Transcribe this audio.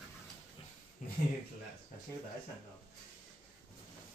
Ni la, sing da shan gaw.